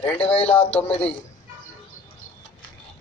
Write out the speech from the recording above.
2009.